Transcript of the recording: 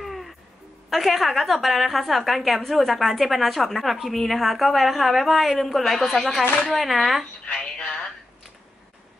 โอเคค่ะ ก็จบไปแล้วนะคะสำหรับการแกะพัสดุจากร้านเจปนาช็อปนะสำหรับคลิปนี้นะคะ ก็ไปแล้วค่ะ บ๊ายบาย อย่าลืมกดไลค์กด subscribe ให้ด้วยนะ ใครคะ